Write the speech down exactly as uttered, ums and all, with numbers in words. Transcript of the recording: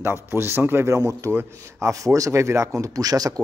Da posição que vai virar o motor, a força que vai virar quando puxar essa corrente.